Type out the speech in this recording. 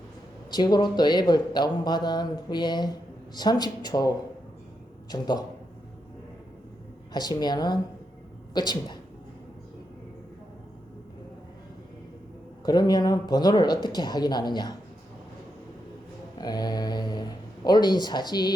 지구로또 앱을 다운받은 후에 30초 정도 하시면은 끝입니다. 그러면은 번호를 어떻게 확인하느냐? 올린 사진.